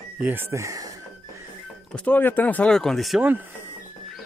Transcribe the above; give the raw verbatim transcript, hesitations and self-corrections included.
Y este, pues todavía tenemos algo de condición.